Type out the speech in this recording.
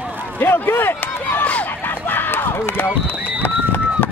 Get him, get it! There we go.